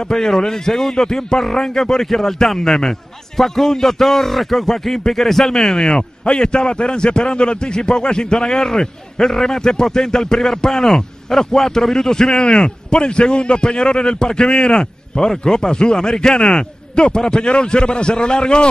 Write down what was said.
Peñarol en el segundo tiempo arrancan por izquierda el tándem. Facundo Torres con Joaquín Piquerez al medio. Ahí estaba Terán esperando el anticipo a Washington Aguerre. El remate potente al primer palo. A los 4 minutos y medio. Por el segundo Peñarol en el Parque Viera. Por Copa Sudamericana. 2 para Peñarol, 0 para Cerro Largo.